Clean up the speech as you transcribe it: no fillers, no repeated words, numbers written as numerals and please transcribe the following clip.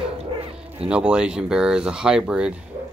The Noble Asian Bear is a hybrid.